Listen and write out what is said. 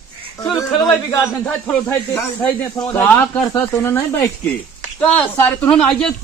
चलो, खेलवाई बिगाड़ दे, धाई फोन, धाई दे, धाई दे फोन, धाई। का कर सकत उन्होंने नहीं बैठ के? का सारे तुन्होंने आइए।